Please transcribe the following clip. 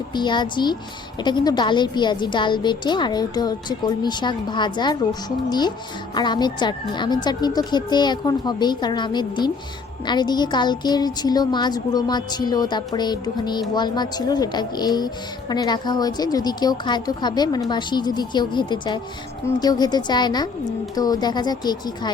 পেঁয়াজি, এটা কিন্তু ডালের পেঁয়াজি, ডাল বেটে, আর এটা হচ্ছে কলমি শাক ভাজা রসুন দিয়ে, আর আমের চাটনি। আমের চাটনি তো খেতে এখন হবেই, কারণ আমের দিন। আর এদিকে কালকের ছিল মাছ, গুঁড়ো মাছ ছিল, তারপরে একটুখানি বোয়াল মাছ ছিল, সেটা এই মানে রাখা হয়েছে, যদি কেউ খায় তো খাবে, মানে বাসি যদি কেউ খেতে চায়, কেউ খেতে চায় না, তো দেখা যাক কে কী খায়।